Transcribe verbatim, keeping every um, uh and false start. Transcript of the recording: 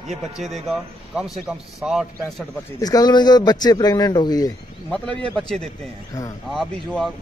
ये बच्चे देगा कम से कम साठ पैंसठ बच्चे। इसका मतलब बच्चे प्रेग्नेंट हो गई है, मतलब ये बच्चे देते हैं। हाँ। हाँ, अभी जो।